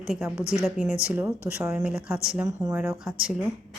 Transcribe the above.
থেকে আব্বু জিলাপি এনেছিল, তো সবাই মিলে খাচ্ছিলাম, হুমায়রাও খাচ্ছিল।